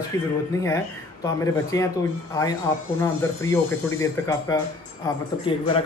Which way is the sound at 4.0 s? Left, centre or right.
Centre.